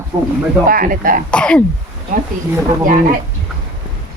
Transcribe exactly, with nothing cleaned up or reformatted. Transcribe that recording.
ป้าเลยจ้ะ มันสิยาได้